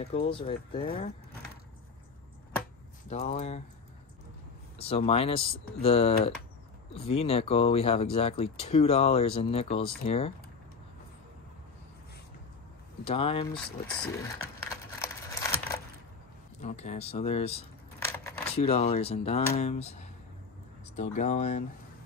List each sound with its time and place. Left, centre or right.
0.0 s speech: centre
3.1 s speech: left
4.7 s speech: centre
13.0 s speech: centre
14.0 s a sound: centre
16.6 s speech: left
17.9 s a sound: centre
18.6 s speech: centre